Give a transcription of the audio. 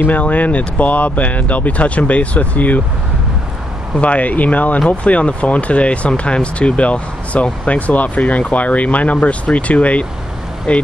Email in, it's Bob, and I'll be touching base with you via email and hopefully on the phone today sometimes too, Bill. So thanks a lot for your inquiry. My number is 328.